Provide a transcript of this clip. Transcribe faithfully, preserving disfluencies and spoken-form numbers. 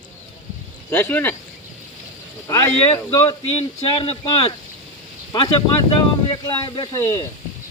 જશું ને? આ એક, દો, તીન, ચાર ને પાંચ, પાંચે પાંચ જાવ, અમે એકલા અહીંયા બેઠા છે.